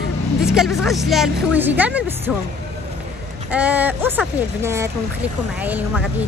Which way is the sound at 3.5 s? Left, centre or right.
Centre.